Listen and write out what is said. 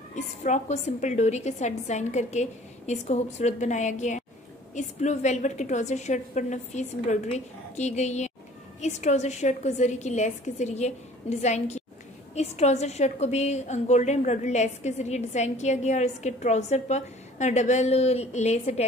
इस फ्रॉक को सिंपल डोरी के साथ डिज़ाइन करके इसको खूबसूरत बनाया गया है। इस ब्लू वेलवेट के ट्राउज़र शर्ट पर नफीस एम्ब्रॉयडरी की गई है। इस ट्राउज़र शर्ट को जरी की लेस के ज़रिए डिज़ाइन की। इस ट्राउज़र शर्ट को भी golden embroidery less के ज़रिए डिज़ाइन किया गया और इसके ट्राउज़र पर double lace attach.